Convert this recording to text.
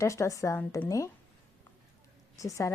Interest వస్తూ ఉంటుంది. చూసారా?